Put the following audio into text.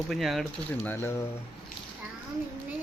അപ്പൊ ഞാൻ എടുത്ത് തിന്നാലോ? നിന്നെ.